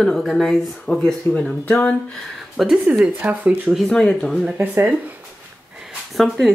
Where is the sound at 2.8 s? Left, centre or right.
Centre.